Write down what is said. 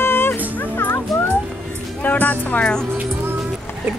No, not tomorrow. Look at